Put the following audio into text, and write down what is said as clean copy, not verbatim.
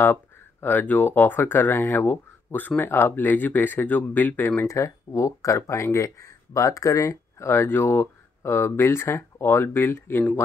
आप जो ऑफ़र कर रहे हैं वो उसमें आप लेजीपे से जो बिल पेमेंट है वो कर पाएंगे। बात करें जो बिल्स हैं, all bill in.